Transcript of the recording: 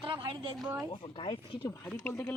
ভারী দেখবো ভাই। গাইস, কিছু ভারী বলতে গেলে।